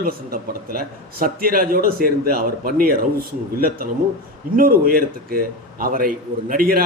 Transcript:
வசந்தம் படத்தில் சத்யராஜோடு சேர்ந்து அவர் பண்ணிய ரவுசும் வில்லத்தனமும் இன்னொரு உயரத்துக்கு அவரை ஒரு நடிகராக.